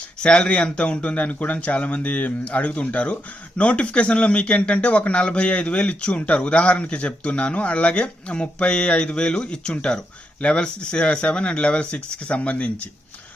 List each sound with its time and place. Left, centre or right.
0.2 s speech: centre